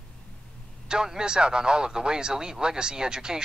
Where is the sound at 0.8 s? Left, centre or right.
Centre.